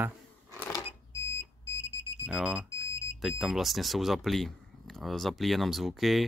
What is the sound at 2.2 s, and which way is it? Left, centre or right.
Speech, centre.